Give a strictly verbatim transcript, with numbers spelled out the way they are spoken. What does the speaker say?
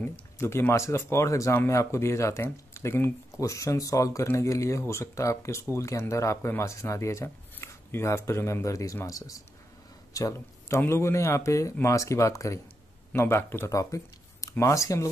क्योंकि masses of course exam में आपको दिए जाते हैं, लेकिन क्वेश्चन सॉल्व करने के लिए हो सकता है आपके स्कूल के अंदर आपको मासेस ना दिए जाए। You have to remember these masses. चलो, तो हम लोगों ने यहाँ पे मास की बात करी। Now back to the topic. Mass की हम लोगों।